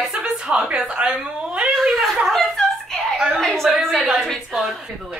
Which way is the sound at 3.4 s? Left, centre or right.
Centre.